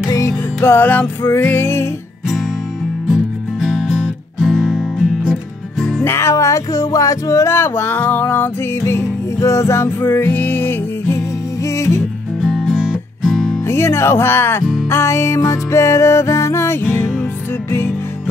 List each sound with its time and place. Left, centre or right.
0.0 s music: left
0.3 s music: left
3.1 s music: centre
6.0 s speech: left
9.4 s music: left
12.5 s music: centre
13.7 s speech: left
17.6 s music: left